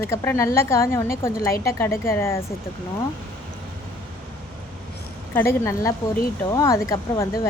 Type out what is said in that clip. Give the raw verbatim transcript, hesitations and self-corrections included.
அதுக்கப்புறம் நல்லா காஞ்ச உடனே கொஞ்சம் லைட்டாக கடுகு சேர்த்துக்கணும். கடுகு நல்லா பொரியட்டும். அதுக்கப்புறம் வந்து.